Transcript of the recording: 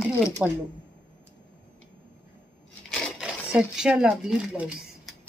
ஒரு பல்லு. Such a lovely blouse.